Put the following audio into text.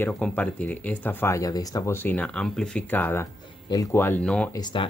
Quiero compartir esta falla de esta bocina amplificada, el cual no está